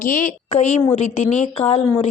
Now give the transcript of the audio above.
ಕೈ ಮುರಿತೀನಿ, ಕಾಲು.